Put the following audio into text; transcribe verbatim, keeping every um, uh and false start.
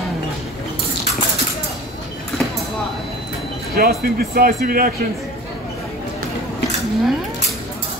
Just indecisive reactions.